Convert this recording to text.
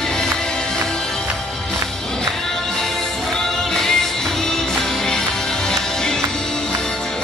Whenever this world is cruel to me, I've got you.